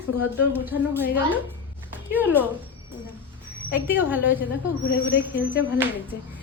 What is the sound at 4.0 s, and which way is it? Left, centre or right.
Speech, centre.